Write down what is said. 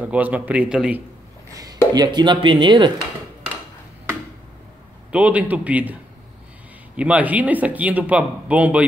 A gosma preta ali. E aqui na peneira, toda entupida. Imagina isso aqui indo pra bomba.